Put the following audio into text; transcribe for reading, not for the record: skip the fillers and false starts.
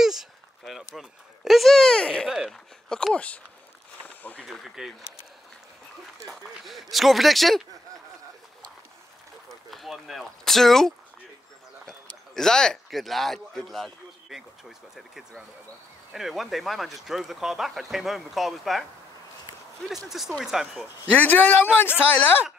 Playing up front. Is it? Playing? Of course. I'll give you a good game. Score prediction? 1-0. 2. Is that it? Good lad, good lad. We ain't got a choice, we've got to take the kids around or whatever. Anyway, one day my man just drove the car back. I came home, the car was back. What are you listening to story time for? You doing that once, Tyler?